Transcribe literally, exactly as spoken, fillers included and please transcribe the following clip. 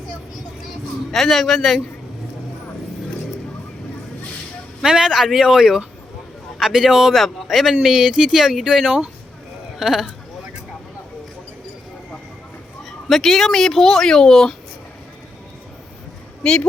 แป๊บนึงแป๊บนึง แม่แม่อัดวิดีโออยู่ อัดวิดีโอแบบเอ้ยมันมีที่เที่ยวอย่างนี้ด้วยเนาะ เมื่อกี้ก็มีพลุอยู่ มีพลุ